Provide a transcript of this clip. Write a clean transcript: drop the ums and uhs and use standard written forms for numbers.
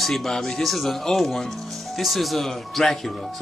See, Bobby, this is an old one. This is a Dracula.